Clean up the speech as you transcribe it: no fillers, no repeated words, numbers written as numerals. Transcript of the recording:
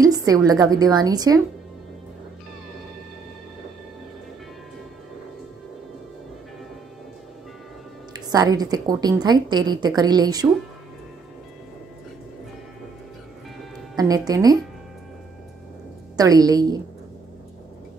સેવ લગાવી દેવાની છે. સારી રીતે કોટિંગ થાય તે રીતે કરી લઈશું અને તેને તળી લઈએ.